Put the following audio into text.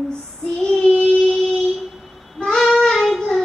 See by the